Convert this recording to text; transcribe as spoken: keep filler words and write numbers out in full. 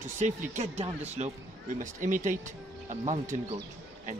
To safely get down the slope, we must imitate a mountain goat. And